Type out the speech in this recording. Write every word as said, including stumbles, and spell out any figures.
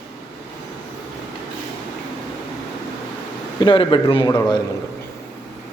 പിന്നെ ഒരു ബെഡ്റൂമും കൂടെ അവിടെ വരുന്നുണ്ട്.